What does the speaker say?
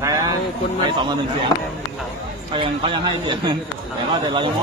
พ้ไป2-1เสียง เขายังให้เสียงแต่เรายัง